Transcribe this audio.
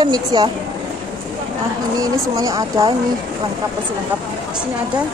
Mix ya. Nah, ini semuanya ada, ini lengkap, pasti lengkap. Di sini ada.